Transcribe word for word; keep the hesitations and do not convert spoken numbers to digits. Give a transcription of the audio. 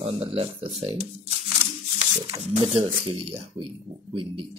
On the left the same. So the middle area we, we need.